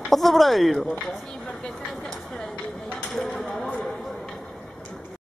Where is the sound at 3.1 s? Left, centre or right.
Centre.